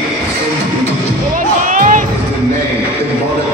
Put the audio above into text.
Is the name.